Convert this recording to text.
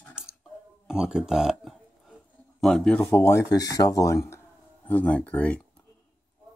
Look at that. My beautiful wife is shoveling. Isn't that great?